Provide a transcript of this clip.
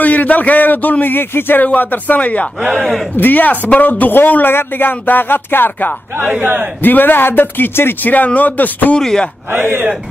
Yidhi dalkayaga dulmigii ki jaray waa darsanayaa, diyaas baro duqow laga dhigaan daaqad ka arkaa, dibadaha dadkii jari jiraan noo dastuuriya.